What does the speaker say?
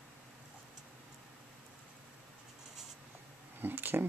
Okay.